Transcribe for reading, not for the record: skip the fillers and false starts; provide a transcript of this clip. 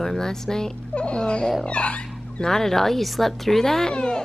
Storm last night? Not at all. Not at all? You slept through that? Yeah.